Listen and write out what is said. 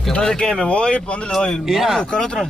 Entonces, ¿qué? ¿Me voy? ¿Para dónde le doy? Mira. Vamos a buscar otra.